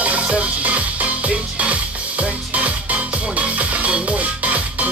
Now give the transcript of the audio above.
17, 18, 19, 20, 21.